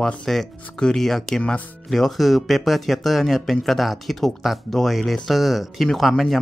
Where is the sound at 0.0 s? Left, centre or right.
Centre.